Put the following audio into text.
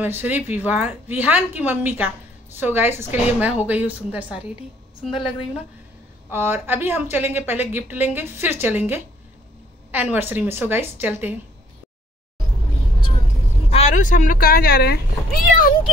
Anniversary Vihaan की mummy का। So guys उसके लिए मैं हो गई हूँ सुंदर सा रेडी, सुंदर लग रही हूँ ना। और अभी हम चलेंगे, पहले गिफ्ट लेंगे फिर चलेंगे एनिवर्सरी में। सो गाइस चलते हैं। आरुष हम लोग कहाँ जा रहे हैं?